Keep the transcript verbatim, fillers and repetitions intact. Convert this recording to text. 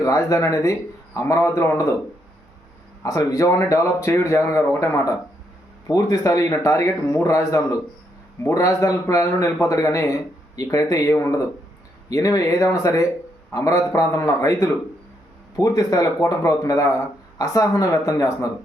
రాజధాని అనేది అమరావతిలో ఉండదు. అసలు విజయవాడని డెవలప్ చేయడు జగన్ గారు, ఒకటే మాట. పూర్తి స్థాయిలో ఈయన టార్గెట్ మూడు రాజధానులు, మూడు రాజధానుల ప్లాన్లు వెళ్ళిపోతాడు కానీ ఇక్కడైతే ఏమి ఉండదు. ఎనివే ఏదేమైనా సరే అమరావతి ప్రాంతంలో ఉన్న రైతులు పూర్తి స్థాయిలో కూటమి ప్రభుత్వం మీద అసహనం వ్యక్తం చేస్తున్నారు.